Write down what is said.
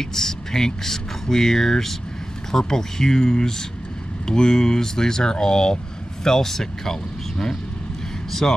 Whites, pinks, clears, purple hues, blues. These are all felsic colors, right? So